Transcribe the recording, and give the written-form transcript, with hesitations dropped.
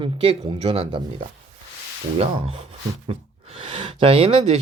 함께 공존한답니다. 뭐야? 자, 얘네들.